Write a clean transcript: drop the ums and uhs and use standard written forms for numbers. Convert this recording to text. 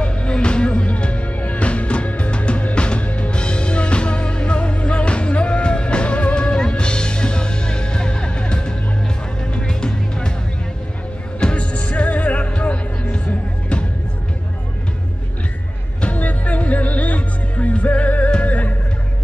No, no, no, no, no, no. Used to say I don't believe in anything that leads to grieving.